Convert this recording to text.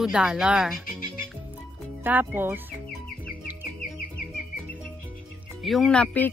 $2. Tapos, yung na-pick